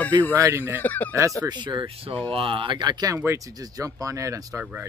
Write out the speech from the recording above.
Be riding it, that's for sure. So I can't wait to just jump on it and start riding.